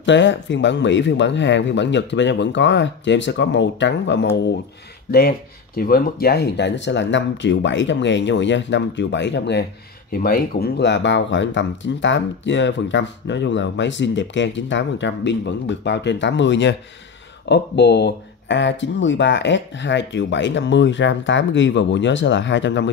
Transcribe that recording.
Tế, phiên bản Mỹ, phiên bản Hàn, phiên bản Nhật thì bên em vẫn có. Thì em sẽ có màu trắng và màu đen. Thì với mức giá hiện tại nó sẽ là 5.700.000 nha mọi người nha, 5.700.000. Thì máy cũng là bao khoảng tầm 98%, nói chung là máy zin đẹp keng 98%, pin vẫn được bao trên 80 nha. Oppo A93s 2.750.000, RAM 8GB và bộ nhớ sẽ là 256.